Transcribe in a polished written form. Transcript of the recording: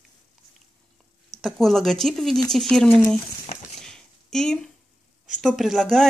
Такой логотип, видите, фирменный. И что предлагает?